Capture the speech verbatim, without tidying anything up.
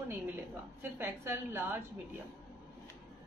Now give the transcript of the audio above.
नहीं मिलेगा, सिर्फ XL, large, medium.